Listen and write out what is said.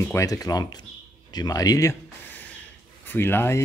50 quilômetros de Marília. Fui lá e